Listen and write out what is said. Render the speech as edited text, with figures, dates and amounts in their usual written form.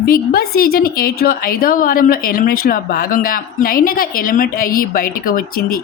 Big boss season 8లో 5వ వారంలో ఎలిమినేషన్లో భాగంగా నైనిక ఎలిమినేట్ అయ్యి బయటకు వచ్చింది.